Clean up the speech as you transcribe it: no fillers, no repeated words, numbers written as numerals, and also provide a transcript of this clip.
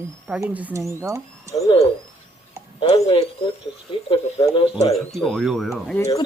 박인주 선생님도. Hello. Always good to speak with a fellow 찾기가 scientist. 어려워요. 예,